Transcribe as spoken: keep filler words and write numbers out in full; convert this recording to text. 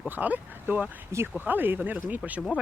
Кохали, то їх кохали, і вони розуміють, про що мова.